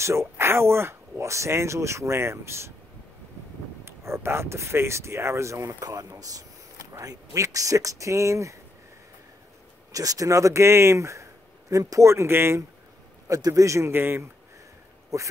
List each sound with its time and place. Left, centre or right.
0.0 s speech: right
3.8 s speech: right
9.9 s speech: right
13.3 s a man's voice: right
13.9 s speech: right
15.1 s speech: right